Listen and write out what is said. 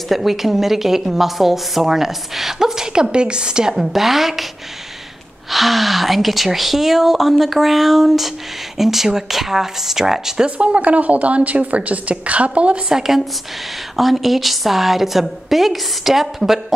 That we can mitigate muscle soreness. Let's take a big step back and get your heel on the ground into a calf stretch. This one we're going to hold on to for just a couple of seconds on each side. It's a big step, but